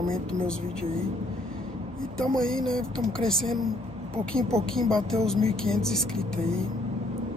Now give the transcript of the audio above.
Dos meus vídeos aí. E tamo aí, né? Tamo crescendo pouquinho em pouquinho, bateu os 1.500 inscritos aí.